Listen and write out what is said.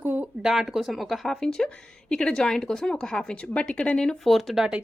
Dot కోసం ఒక half inch, ఇక్కడ జాయింట్ కోసం ఒక half inch. But ఇక్కడ నేను ఫోర్త్ డాట్ అయితే